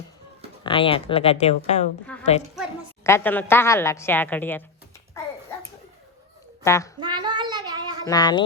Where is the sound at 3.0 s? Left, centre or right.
Centre.